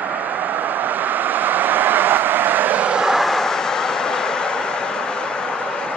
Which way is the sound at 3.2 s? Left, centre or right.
Centre.